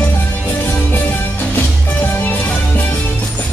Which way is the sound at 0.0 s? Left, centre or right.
Left.